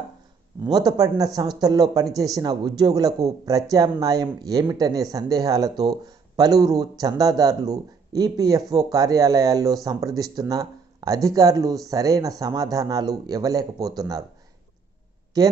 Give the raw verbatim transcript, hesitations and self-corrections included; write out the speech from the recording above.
మూతపడిన సంస్థల్లో పనిచేసిన ఉద్యోగులకు ప్రత్యామ్నాయం ఏమిటనే సందేహాలతో పలువురు చందాదారులు ఈపీఎఫ్ఓ కార్యాలయాల్లో సంప్రదిస్తున్నా అధికారులు సరైన సమాధానాలు ఇవ్వలేకపోతున్నారు.